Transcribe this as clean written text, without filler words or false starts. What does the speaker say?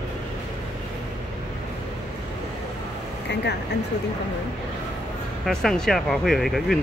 尴尬，按错地方了。它上下滑会有一个运。